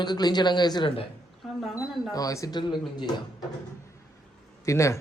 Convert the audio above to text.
Clean ചെയ്യണമെങ്കിൽ ഐസിടണ്ടേ? അങ്ങനെ. ആ, ഐസിട്ടല്ലേ ക്ലീൻ ചെയ്യാം. പിന്നെ.